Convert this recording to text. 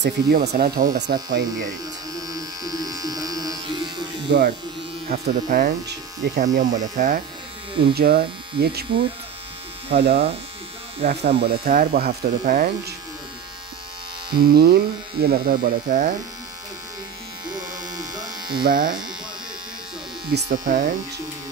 سفیدی رو مثلا تا اون قسمت پایین بیارید. گارد 75، یکم میام بالاتر. اینجا یک بود، حالا رفتم بالاتر با 75، نیم، یه مقدار بالاتر و 25.